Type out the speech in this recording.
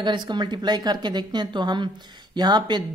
अगर इसको मल्टीप्लाई करके देखते हैं तो हम यहाँ पे।